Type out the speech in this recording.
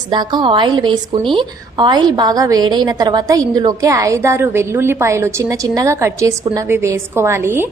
దాకా ఆయిల్ వేసుకుని ఆయిల్ బాగా వేడైన తర్వాత ఇందులోకి 5-6 వెల్లుల్లిపాయలు చిన్న చిన్నగా కట్ చేసుకున్నవి వేసుకోవాలి.